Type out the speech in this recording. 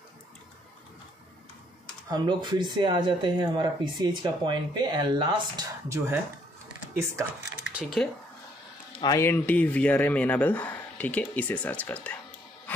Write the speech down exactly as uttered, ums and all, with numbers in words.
हम लोग फिर से आ जाते हैं हमारा P C H का पॉइंट पे, एंड लास्ट जो है इसका, ठीक है, I N T V R M enable, ठीक है, इसे सर्च करते हैं।